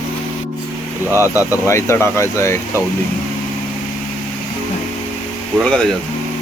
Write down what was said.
चला, आता आता रायता टाकायचा आहे. टवलिंग पुरेल का त्याच्यात?